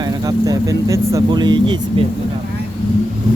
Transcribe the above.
นะครับ แต่เป็นเพชรบุรี 21 นะครับ